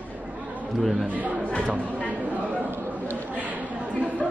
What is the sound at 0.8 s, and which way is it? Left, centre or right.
Speech, centre.